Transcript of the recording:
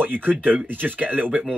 What you could do is just get a little bit more